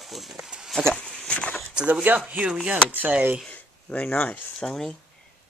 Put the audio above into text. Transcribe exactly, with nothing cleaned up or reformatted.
Okay, so there we go. Here we go. It's a very nice Sony.